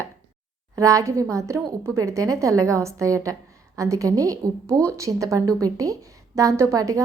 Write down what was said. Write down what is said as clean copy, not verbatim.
రాగివి మాత్రం ఉప్పు పెడితేనే తెల్లగా వస్తాయట. అందుకని ఉప్పు చింతపండు పెట్టి దాంతోపాటుగా.